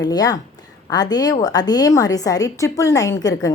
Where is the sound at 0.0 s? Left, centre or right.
Centre.